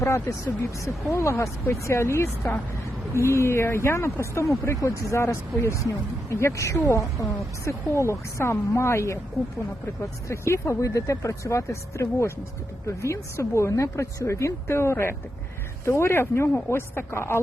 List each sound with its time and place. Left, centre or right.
0.0 s speech: left